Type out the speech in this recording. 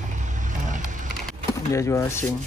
Dia jual sing.